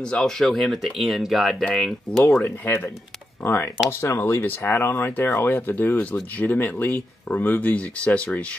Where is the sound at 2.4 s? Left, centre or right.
Left.